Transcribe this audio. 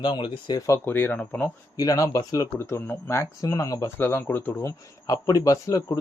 தான் உங்களுக்கு சேஃபாக கொரியர் அனுப்பணும். இல்லைனா பஸ்ஸில் கொடுத்துடணும். மேக்ஸிமம் நாங்கள் பஸ்ஸில் தான் கொடுத்துடுவோம். அப்படி பஸ்ஸில்.